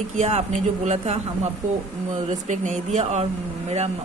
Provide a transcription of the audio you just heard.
किया, आपने जो बोला था हम आपको रिस्पेक्ट नहीं दिया और मेरा।